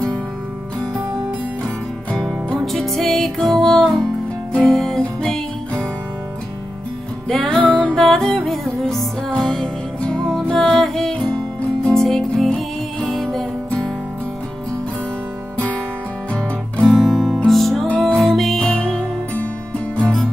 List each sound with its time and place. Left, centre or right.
2.1 s music: centre
7.2 s music: centre
15.5 s music: centre
16.7 s guitar: centre
17.5 s music: centre